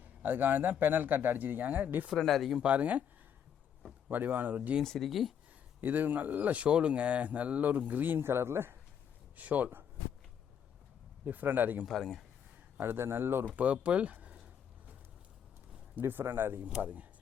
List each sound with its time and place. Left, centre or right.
0.0 s speech: right
2.2 s speech: centre
2.6 s speech: right
4.1 s speech: right
4.8 s speech: centre
5.8 s speech: right
9.3 s speech: right
11.3 s speech: right
11.9 s speech: centre
12.7 s speech: right
13.6 s speech: right
16.0 s speech: right
16.8 s speech: right